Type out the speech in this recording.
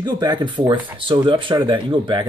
You go back and forth. So the upshot of that, you go back.